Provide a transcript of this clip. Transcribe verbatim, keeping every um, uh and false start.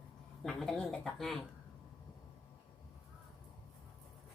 หนังมันจะนิ่มจะเจาะง่าย